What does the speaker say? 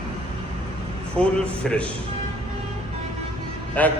Full fresh. এক।